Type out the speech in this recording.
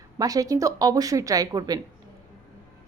বাসায় কিন্তু অবশ্যই ট্রাই করবেন।